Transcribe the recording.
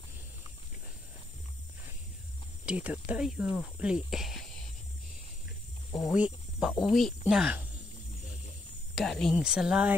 Dito tayo uli. Uwi, pauwi na. Galing sa.